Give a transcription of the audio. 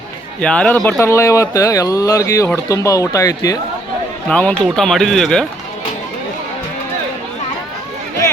ಯಾರ್ಯಾರು ಬರ್ತಾರಲ್ಲ ಇವತ್ತು ಎಲ್ಲರಿಗೂ ಹೊಟ್ಟೆ ಊಟ ಐತಿ. ನಾವಂತೂ ಊಟ ಮಾಡಿದ್ವಿ ಈಗ.